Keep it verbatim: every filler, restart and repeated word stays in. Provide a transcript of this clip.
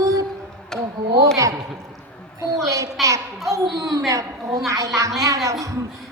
ดโอ้โหแบบ คู่เลยแตกตุ้มแบบโอ้โหหงายหลังแล้วแบบ